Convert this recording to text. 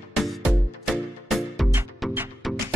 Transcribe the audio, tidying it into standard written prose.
(no speech)